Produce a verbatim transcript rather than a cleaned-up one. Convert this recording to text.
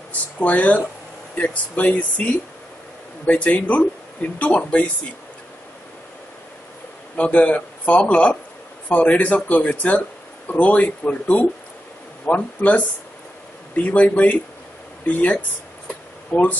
Square x by c by chain rule into one by c. Now the formula for radius of curvature, rho equal to one plus dy by dx whole.